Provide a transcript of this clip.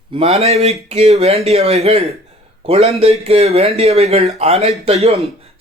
மனைவிக்கு வேண்டியவைகள், குழந்தைக்கு வேண்டியவைகள் அனைத்தையும்.